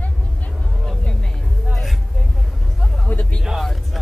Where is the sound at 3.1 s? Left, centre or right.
Left.